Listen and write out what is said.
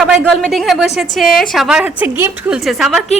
সবাই গোল মিটিং হয়ে বসেছে, সবার হচ্ছে গিফট খুলছে। সবার কি